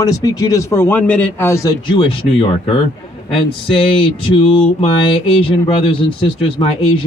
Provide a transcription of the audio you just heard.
Want to speak to you just for 1 minute as a Jewish New Yorker and say to my Asian brothers and sisters, my Asian